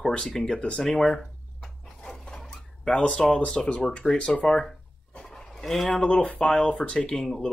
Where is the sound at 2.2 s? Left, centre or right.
Centre.